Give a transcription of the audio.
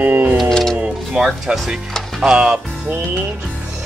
Mark Tussey. Pulled